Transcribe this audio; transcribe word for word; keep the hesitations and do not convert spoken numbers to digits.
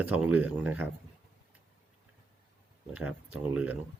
ทองเหลืองนะครับ นะครับทองเหลือง